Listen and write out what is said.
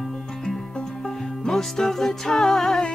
Most of the time.